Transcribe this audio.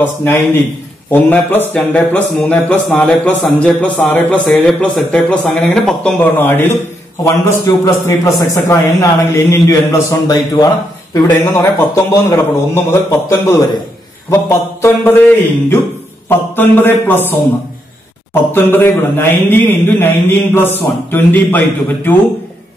Plus 19, 1 plus 2 plus 3 plus 4 plus 5 plus 6 plus 7 plus 8 plus അങ്ങനെ അങ്ങനെ 19 എണ്ണം ആഡ് ചെയ്തു. 1 plus 2 plus 3 plus etcetera n ആണെങ്കിൽ n into n plus 1 by 2 ആണ്. അപ്പൊ ഇവിടെ n എന്ന് പറയാൻ 19 കിടപ്പുണ്ട്, 1 മുതൽ 19 വരെ. അപ്പൊ 19 ഇൻറ്റു 19 പ്ലസ് 1, 19 ഗുണം 19 into 19 plus 1, 20 by 2. അപ്പൊ 2.